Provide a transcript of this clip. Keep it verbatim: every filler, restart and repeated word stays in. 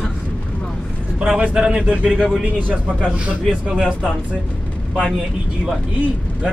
С правой стороны вдоль береговой линии сейчас покажутся две скалы Останцы, Пания и Дива, и гора.